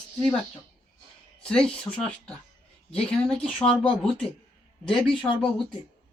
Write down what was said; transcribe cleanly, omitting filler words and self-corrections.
স্ত্রীবাচক, শ্রী স্রষ্টা, যেখানে নাকি সর্বভূতে দেবী সর্বভূতে।